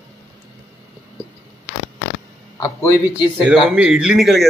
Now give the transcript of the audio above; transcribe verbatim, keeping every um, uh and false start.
आप कोई भी चीज से काट। ये तो मम्मी इडली निकल गया।